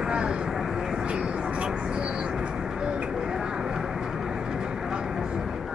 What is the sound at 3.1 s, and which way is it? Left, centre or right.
Vehicle, centre.